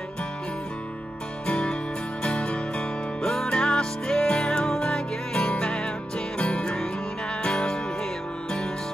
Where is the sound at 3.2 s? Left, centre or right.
Centre.